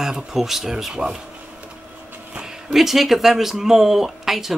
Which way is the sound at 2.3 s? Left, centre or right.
Centre.